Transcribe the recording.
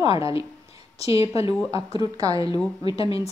ఆడాలి. చేపలు, అక్రూట్ కాయలు, విటమిన్స్.